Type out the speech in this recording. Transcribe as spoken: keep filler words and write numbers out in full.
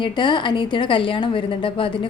എന്നിട്ട് അനിയത്തിയുടെ കല്യാണം വരുന്നുണ്ട്. അപ്പോൾ അതിന്.